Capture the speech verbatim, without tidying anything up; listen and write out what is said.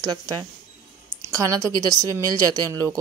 लगता है। खाना तो किधर से भी मिल जाता है उन लोगों को।